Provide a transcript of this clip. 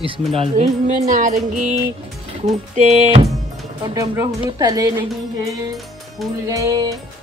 इसमें डाल के इसमें नारंगी, घूपते और डमरू तले नहीं हैं, भूल गए।